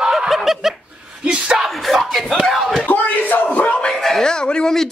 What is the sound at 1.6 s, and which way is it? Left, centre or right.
Speech, centre.